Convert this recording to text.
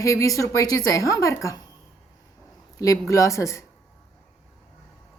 हे 20 रुपयाचीच आहे हां बरं का, लिप ग्लॉसच.